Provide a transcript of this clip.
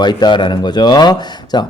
있다라는 거죠. 자,